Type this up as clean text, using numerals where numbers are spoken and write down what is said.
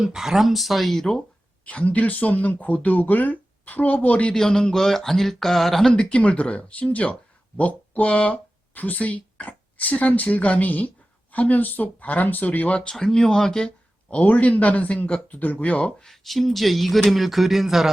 바람 사이로 견딜 수 없는 고독을 풀어버리려는 거 아닐까라는 느낌을 들어요. 심지어 먹과 붓의 까칠한 질감이 화면 속 바람소리와 절묘하게 어울린다는 생각도 들고요. 심지어 이 그림을 그린 사람